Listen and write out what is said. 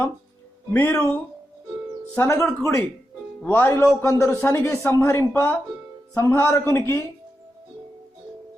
మీరు సనగకుడి, వారిలో కొందరు సనిగి సంహారకునికి.